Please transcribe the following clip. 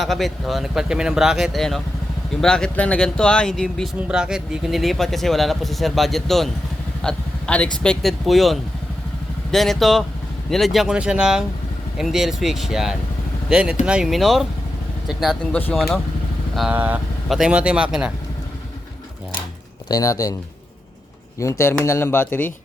Kabit. So, nagpalit kami ng bracket. Ayan oh. Yung bracket lang na ganito ha, hindi yung mismong bracket. Hindi ko nilipat kasi wala na po si Sir Budget doon. At unexpected po yun. Then ito, nilagyan ko na siya ng MDL switch. Yan. Then ito na yung minor. Check natin, boss, yung ano. Patay mo natin yung makina. Yan. Patay natin. Yung terminal ng battery.